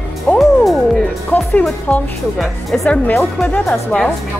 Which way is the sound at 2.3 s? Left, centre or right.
Centre.